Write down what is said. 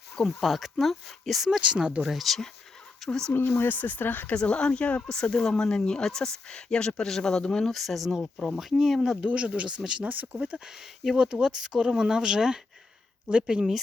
Компактна і смачна, до речі. Чогось мені моя сестра казала, а я посадила, в мене ні. А це я вже переживала, думаю, ну все, знову промах. Ні, вона дуже-дуже смачна, соковита. І от-от скоро вона вже липень місяць.